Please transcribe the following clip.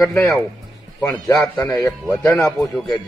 નહીં આવું, પણ જા, તને એક વચન આપું છું કે.